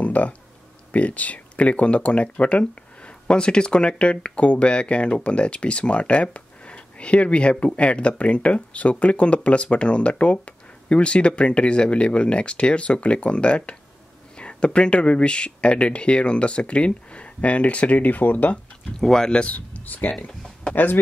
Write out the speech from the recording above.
On the page, click on the connect button. Once it is connected, go back and open the HP SmartApp. Here we have to add the printer, so click on the plus button on the top. You will see the printer is available next here, so click on that. The printer will be added here on the screen and it's ready for the wireless scanning. As we